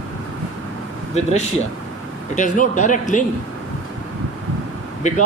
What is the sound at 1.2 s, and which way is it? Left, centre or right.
Speech, left.